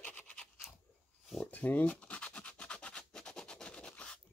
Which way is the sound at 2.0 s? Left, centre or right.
Centre.